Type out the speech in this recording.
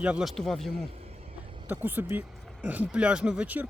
Я влаштував йому таку собі пляжну вечірку.